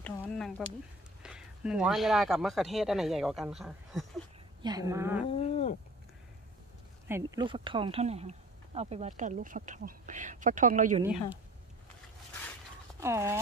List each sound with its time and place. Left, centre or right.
0.0 s speech: centre
4.6 s a woman's voice: centre
5.3 s cat: left
7.1 s speech: centre; by 11.0 s right
11.0 s speech: centre
13.0 s a woman's voice: centre